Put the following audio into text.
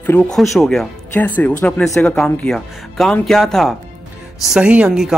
फिर वो खुश हो गया। कैसे? उसने अपने हिस्से का काम किया। काम क्या था? सही अंगीकार।